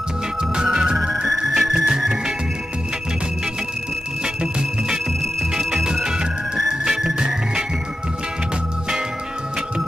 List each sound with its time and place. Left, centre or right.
0.6 s music: centre
0.9 s music: centre
4.4 s music: centre
5.6 s music: centre
6.0 s music: centre